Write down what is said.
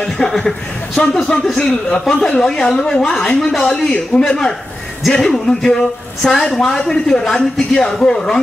सन्तोष पन्तले लगिहाल्नुभयो। उहाँ हामीभन्दा अलि उमेरमा जेठै हुनुहुन्थ्यो, सायद उहाँलाई पनि त्यो राजनीतिज्ञहरूको रङ।